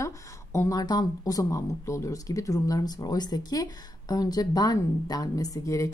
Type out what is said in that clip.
Onlardan o zaman mutlu oluyoruz gibi durumlarımız var. Oysa ki önce ben denmesi gerekiyor.